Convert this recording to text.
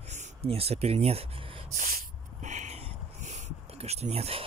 Не, сопель нет. Пока что нет.